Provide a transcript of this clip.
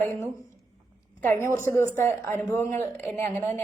പറയുന്നു. കഴിഞ്ഞ കുറച്ച് ദിവസത്തെ അനുഭവങ്ങൾ എന്നെ അങ്ങനെ തന്നെ.